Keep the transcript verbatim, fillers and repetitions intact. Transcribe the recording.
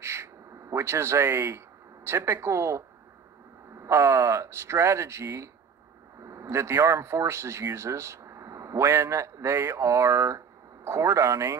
Which is a typical uh, strategy that the armed forces uses when they are cordoning.